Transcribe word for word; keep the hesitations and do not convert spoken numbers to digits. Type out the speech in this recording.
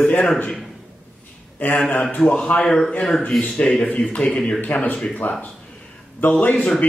Energy and uh, to a higher energy state if you've taken your chemistry class. The laser beam.